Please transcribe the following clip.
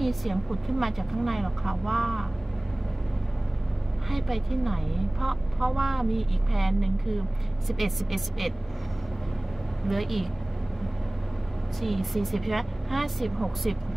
มีเสียงผุดขึ้นมาจากข้างในหรอกค่ะว่า ให้ไปที่ไหน เพราะว่ามีอีกแผนหนึ่งคือ 11 11 11 เหลืออีก 4 40 ใช่ไหม50 60